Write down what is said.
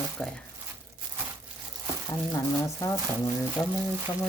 거야. 반만 넣어서 조물조물 조물.